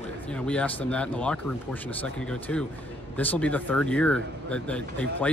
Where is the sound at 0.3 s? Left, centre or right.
Centre.